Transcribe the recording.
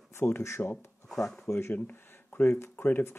Photoshop, a cracked version, Creative.